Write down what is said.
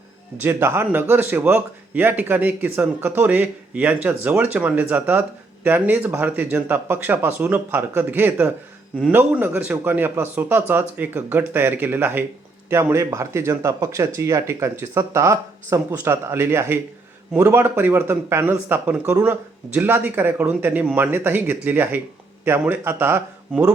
जे 10 नगरसेवक या ठिकाणी किसन कथोरे यांच्या जवळचे मानले जातात, त्यांनीच भारतीय जनता पक्षापासून फारकत घेत 9 नगरसेवकांनी आपला स्वतःचाच एक गट तयार केलेला आहे. त्यामुळे भारतीय जनता पक्षाची या ठिकाणची सत्ता संपुष्टात आलेली आहे. मुरबाड परिवर्तन पॅनल स्थापन करून जिल्हाधिकाऱ्याकडून त्यांनी मान्यताही घेतलेली आहे. त्यामुळे आता मुरबाड.